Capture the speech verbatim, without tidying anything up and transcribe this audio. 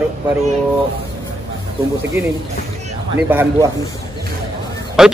Baru tumbuh segini nih. Ini bahan buah nih. Oh, itu.